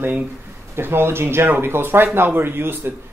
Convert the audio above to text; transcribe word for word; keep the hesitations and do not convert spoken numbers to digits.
Technology in general, because right now we're used that.